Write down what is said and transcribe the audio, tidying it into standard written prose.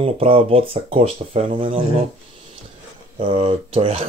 Prava boca košta fenomenalno. To je jako.